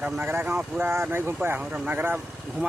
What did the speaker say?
रामनगरा गांव पूरा नहीं घूम पाया हूँ, रामनगरा घुमा।